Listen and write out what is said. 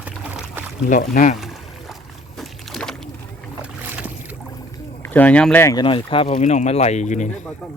เลาะน้ำ จักหน่อยยามแล้งจักหน่อยพาพ่อพี่น้องมาไล่อยู่นี่